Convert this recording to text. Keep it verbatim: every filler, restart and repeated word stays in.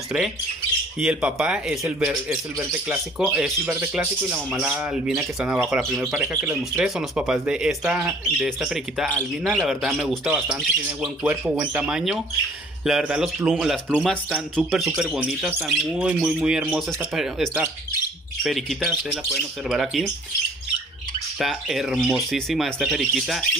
Mostré. Y el papá es el, ver, es el verde clásico, es el verde clásico y la mamá la albina que están abajo. La primera pareja que les mostré son los papás de esta, de esta periquita albina. La verdad me gusta bastante, tiene buen cuerpo, buen tamaño. La verdad los plum, las plumas están súper, súper bonitas, están muy, muy, muy hermosas esta, esta periquita. Ustedes la pueden observar aquí. Está hermosísima esta periquita.